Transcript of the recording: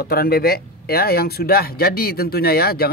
Kotoran bebek ya yang sudah jadi tentunya ya.